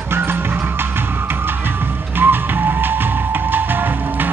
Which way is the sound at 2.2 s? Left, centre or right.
Right.